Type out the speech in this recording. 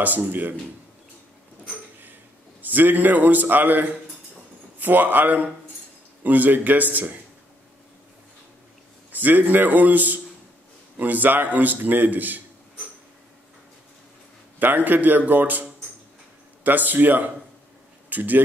Werden. Segne uns alle, vor allem unsere Gäste. Segne uns und sei uns gnädig. Danke dir, Gott, dass wir zu dir.